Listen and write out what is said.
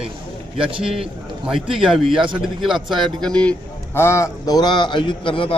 याची माहिती घ्यावी, यासाठी देखील आजचा या ठिकाणी हा दौरा आयोजित करण्यात.